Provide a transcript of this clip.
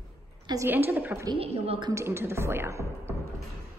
As you enter the property, you're welcomed into the foyer.